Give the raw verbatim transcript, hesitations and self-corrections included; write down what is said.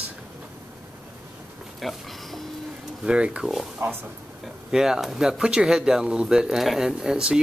Yep. Very cool. Awesome. Yeah. Yeah. Now put your head down a little bit, and, Okay. and, and so you.